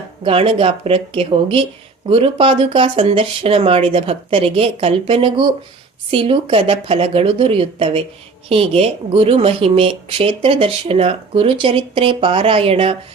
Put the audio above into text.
ಗಾಣಗಾಪುರಕ್ಕೆ ಹೋಗಿ ಗುರುಪಾದುಕಾ ಸಂದರ್ಶನ ಮಾಡಿದ ಭಕ್ತರಿಗೆ ಕಲ್ಪನೆಗೂ ಸಿಲುಕದ ಫಲಗಳು ದೊರೆಯುತ್ತವೆ. ಹೀಗೆ ಗುರು ಮಹಿಮೆ, ಕ್ಷೇತ್ರ ದರ್ಶನ, ಗುರುಚರಿತ್ರೆ ಪಾರಾಯಣ.